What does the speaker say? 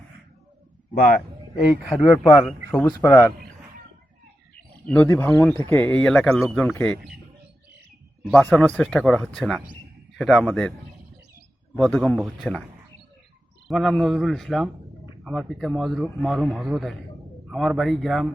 বা এই খাড়ুয়ারপাড় সবুজপাড়ার নদী ভাঙন থেকে এই এলাকার লোকজনকে বাঁচানোর চেষ্টা করা হচ্ছে না, সেটা আমাদের বোধগম্য হচ্ছে না। আমার নাম নজরুল ইসলাম। আমার পিতা মরহুম হজরত আলী। আমার বাড়ি গ্রাম।